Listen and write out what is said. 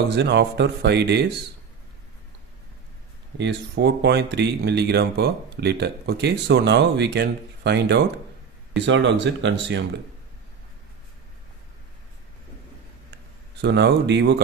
Oxygen after 5 days is 4.3 milligram per liter. Okay, so now we can find out dissolved oxygen consumed. So now DO.